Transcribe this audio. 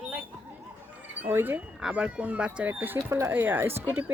ওই যে আবার কোন বাচ্চার একটা শেফালা স্কুটি।